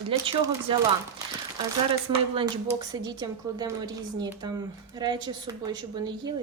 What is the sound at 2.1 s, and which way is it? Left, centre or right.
Speech, centre.